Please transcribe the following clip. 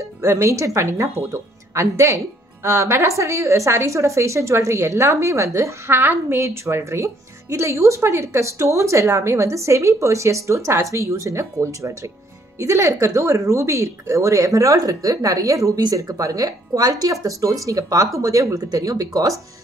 Maintain பண்ணிங்கன்னா போதும். And then Madras சாரீஸோட fashion jewellery எல்லாமே வந்து ஹேண்ட்மேட் ஜுவல்லரி. இதில் யூஸ் பண்ணியிருக்க ஸ்டோன்ஸ் எல்லாமே வந்து semi precious stones as we use in a gold jewellery. இதில் இருக்கிறது ஒரு ரூபி இருக்கு, ஒரு எமரால்ட் இருக்கு, நிறைய ரூபிஸ் இருக்கு பாருங்க. Quality of the stones நீங்க பார்க்கும்போதே உங்களுக்கு தெரியும். Because